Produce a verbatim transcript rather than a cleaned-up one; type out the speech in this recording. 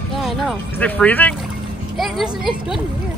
Yeah, I know. Is it freezing? It, it's, it's good in here.